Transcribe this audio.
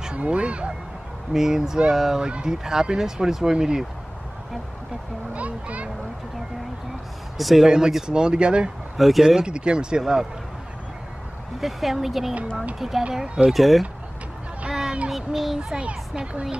Joy means like deep happiness. What does joy mean to you? The family getting along together, I guess. Say that If the family gets along together? Okay. Yeah, look at the camera, say it loud. The family getting along together. Okay. It means like snuggling.